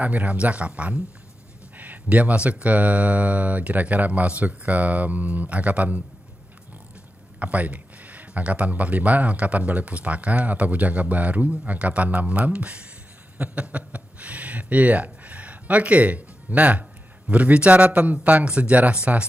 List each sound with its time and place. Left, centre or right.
0.0 s speech: right
7.3 s speech: right